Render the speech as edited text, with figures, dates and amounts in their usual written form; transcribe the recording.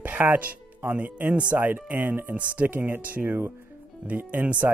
Patch on the inside in and sticking it to the inside.